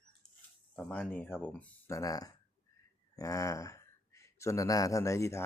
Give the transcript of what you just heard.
ประมาณนี้ครับผมนานา ส่วนนานาท่านใดที่ถาม